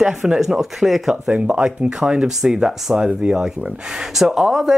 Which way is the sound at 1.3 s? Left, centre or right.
Right.